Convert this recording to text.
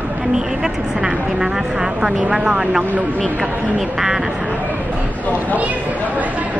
อันนี้เอ๊ก็ถึงสนามบินแล้วนะคะ ตอนนี้มารอน้องนุกนิกกับพี่นิต้านะคะ